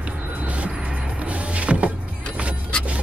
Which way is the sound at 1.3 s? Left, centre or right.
Right.